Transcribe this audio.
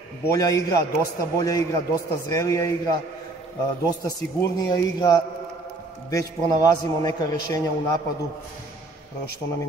Bolja igra, dosta bolja igra, dosta zrelija igra, dosta sigurnija igra, već pronalazimo neka rešenja u napadu, što nam je